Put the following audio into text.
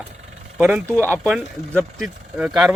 परंतु आपण जप्तीत कारवाई.